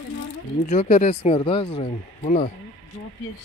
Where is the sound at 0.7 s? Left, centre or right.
Centre.